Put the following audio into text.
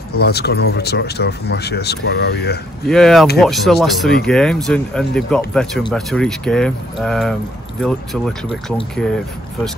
The lads gone over to Rochdale from last year's squad, how you? Yeah, I've watched the last three games and they've got better and better each game. They looked a little bit clunky first.